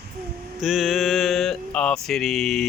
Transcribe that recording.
D. Aferin.